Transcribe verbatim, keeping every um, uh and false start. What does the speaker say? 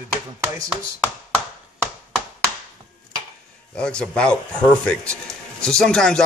To different places. That looks about perfect. So sometimes